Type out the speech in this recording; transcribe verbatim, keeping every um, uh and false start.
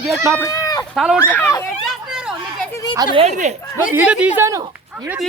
Gate లోపల తాళం ఒకటి. అది ఏంటిది? ఇగో వీడియో తీశాను, వీడియో.